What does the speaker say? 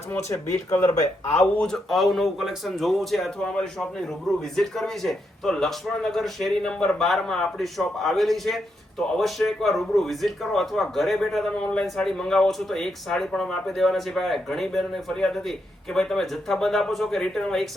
પાંચમો છે bit colour. ભાઈ, આવું જ અવનવું કલેક્શન જોવું છે અથવા અમારી શોપની રૂબરૂ વિઝિટ કરવી છે તો લક્ષ્મણનગર શેરી નંબર 12માં આપણી શોપ આવેલી છે. તો અવશ્ય એકવાર રૂબરૂ વિઝિટ કરો અથવા ઘરે બેઠા તમે ઓનલાઈન સાડી મંગાવો છો તો એક સાડી પણ અમે આપી દેવાના છે. ભાઈ, ઘણી બહેનોની ફરિયાદ હતી કે ભાઈ, તમે જથ્થાબંધ આપો છો કે રિટર્નમાં એક